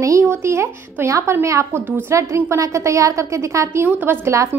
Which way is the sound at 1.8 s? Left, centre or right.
Right.